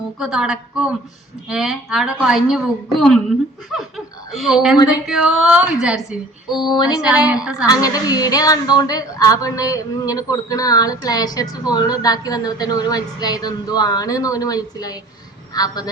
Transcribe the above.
മൂക്ക് തുടക്കും, അവിടെ കൊഴഞ്ഞു പൊക്കും, എന്തൊക്കെയോ വിചാരിച്ചു. ഓനിങ്ങനെ അങ്ങനത്തെ വീഡിയോ കണ്ടോണ്ട് ആ പെണ്ണ് ഇങ്ങനെ കൊടുക്കണ ആള് ഫ്ലാഷ് അടിച്ച് ഫോൺ ഇതാക്കി വന്നപ്പോ തന്നെ ഓന് മനസ്സിലായി ഇതെന്തോ ആണ് എന്ന് ഓന് മനസ്സിലായി. അപ്പൊ.